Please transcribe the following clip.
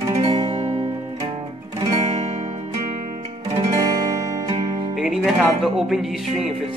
You can even have the open G string if it's